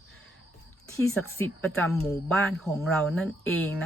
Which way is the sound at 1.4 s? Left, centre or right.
Centre.